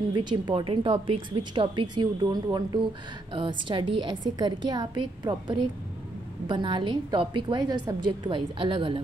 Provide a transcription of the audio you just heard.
Which important topics, which topics you don't want to study, ऐसे करके आप एक प्रॉपर एक बना लें टॉपिक वाइज और सब्जेक्ट वाइज अलग अलग।